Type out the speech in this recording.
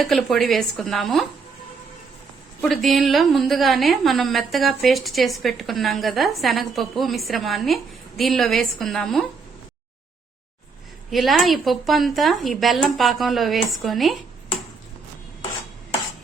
యాలకుల పొడి వేసుకుందాము. ఇప్పుడు దీనిలో ముందుగానే మనం మెత్తగా పేస్ట్ చేసి పెట్టుకున్నాం కదా శనగపప్పు మిశ్రమాన్ని దీనిలో వేసుకుందాము. ఇలా ఈ పప్పు అంతా ఈ బెల్లం పాకంలో వేసుకొని.